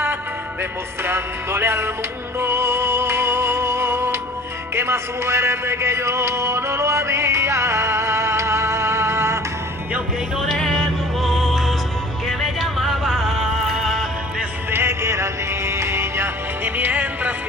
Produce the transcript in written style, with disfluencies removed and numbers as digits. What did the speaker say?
Demostrándole al mundo que más fuerte que yo no lo había. Y aunque ignoré tu voz que me llamaba desde que era niña, y mientras